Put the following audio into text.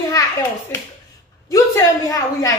How else? You tell me how we ain't.